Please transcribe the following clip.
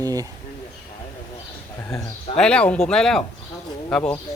ได้แล้วของผมได้แล้ว ครับผม ครับผม